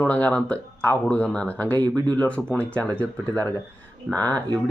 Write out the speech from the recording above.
ನೋಡಂಗಾರ ಅಂತ ಆ ಹುಡುಗ ನಾನು. ಹಂಗೆ AB de Villiers phone ಇಚ್ಚಾನ Rajat ಪಾಟೀದಾರ್ಗ. ನಾ ಎ ಬಿ.